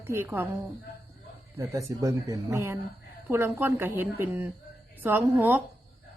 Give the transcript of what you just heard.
ที่ของ แล้วแต่สิเบิ่งเป็นเนาะ แมนผู้ลางคนก็เห็นเป็น26